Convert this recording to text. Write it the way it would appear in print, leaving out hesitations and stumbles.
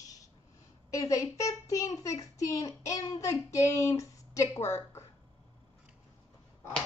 Is a 15-16 in the game stick work.